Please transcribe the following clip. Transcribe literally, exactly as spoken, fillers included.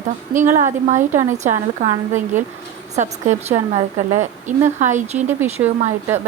നിങ്ങൾ ആദ്യമായിട്ടാണ് ഈ ചാനൽ കാണുന്നതെങ്കിൽ സബ്സ്ക്രൈബ് ചെയ്യാൻ മറക്കല്ലേ. ഇന്ന് ഹൈജീൻ്റെ വിഷയവുമായിട്ട്.